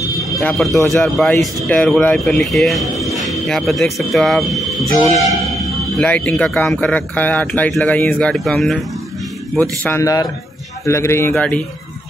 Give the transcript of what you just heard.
यहाँ पर 2022 टायर गुलाई पर लिखी है। यहाँ पर देख सकते हो आप झूल लाइटिंग का काम कर रखा है, 8 लाइट लगाई है इस गाड़ी पर हमने। बहुत ही शानदार लग रही है गाड़ी।